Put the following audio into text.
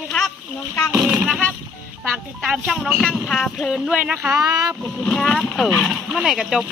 ครับน้องกั้งเองนะครับ ฝากติดตามช่องน้องกั้งพาเพลินด้วยนะครับขอบคุณครับ เออเมื่อไหร่ก็จบ